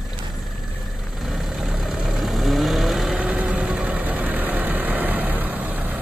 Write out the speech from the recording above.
(no speech)